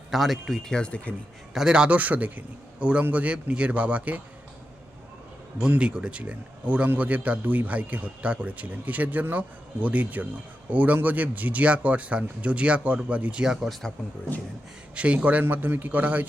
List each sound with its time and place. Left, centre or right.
0.1 s speech: centre
1.5 s a man's voice: centre
2.0 s a man's voice: right
5.5 s a man's voice: centre
14.9 s a man's voice: centre